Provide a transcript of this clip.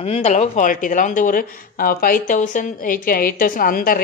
அந்த அளவுக்கு குவாலிட்டி. இதெல்லாம் வந்து ஒரு 5000 8000 அந்த.